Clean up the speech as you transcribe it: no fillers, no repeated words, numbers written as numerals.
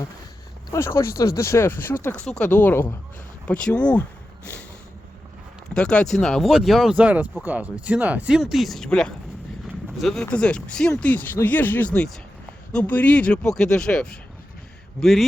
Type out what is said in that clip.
Ну ж хочеться ж дешевше, що ж так, сука, дорого? Почему така ціна? Вот я вам зараз показую. Ціна 7 тисяч, бляха. За ДТЗшку. 7 тисяч, ну є ж різниця. Ну беріть же, поки дешевше. Беріть.